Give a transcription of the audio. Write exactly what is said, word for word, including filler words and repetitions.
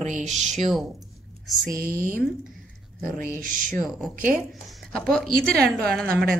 Ratio, same ratio. Okay, അപ്പോൾ ഇത് രണ്ടുമാണ് നമ്മുടെ.